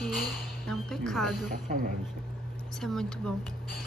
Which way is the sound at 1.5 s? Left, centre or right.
Right.